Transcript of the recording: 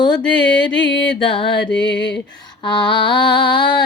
তোদেরই দ্বারে।